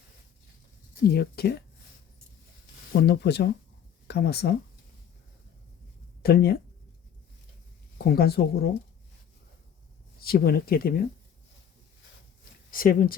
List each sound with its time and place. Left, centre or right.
1.0 s speech: left
2.9 s speech: left
6.2 s speech: left
7.9 s speech: left
10.2 s speech: left
12.7 s speech: left